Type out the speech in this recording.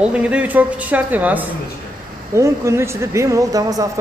Oldingidek 3 oy kutish shart emas. 10 kunning ichida bemalol Damas.